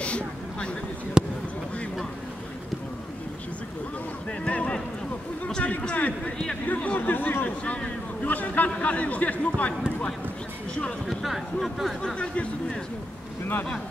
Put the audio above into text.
Пошли, пошли. Леша, как, здесь, ну бать, ну бать. Еще раз, катай, катай.